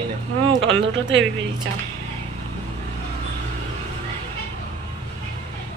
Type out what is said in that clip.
গন্ধটা তো হেভি বেরিয়েছে।